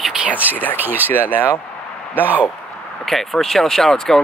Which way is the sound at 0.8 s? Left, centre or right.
Right.